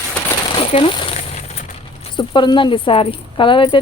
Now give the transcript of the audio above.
ఓకేనా? సూపర్ ఉందండి శారీ. కలర్ అయితే.